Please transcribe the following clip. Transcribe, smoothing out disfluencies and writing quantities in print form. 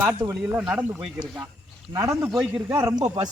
காட்டு வழியில் நடந்து போய்க்கிருக்கான். நடந்து போய்க்கிருக்கான். ரொம்ப பசி.